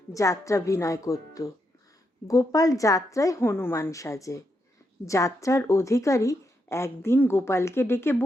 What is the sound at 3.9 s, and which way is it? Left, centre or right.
A woman's voice, left.